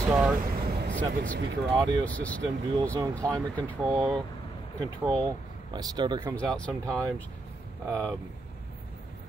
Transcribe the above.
Start, 7-speaker audio system, dual zone climate control. My starter comes out sometimes.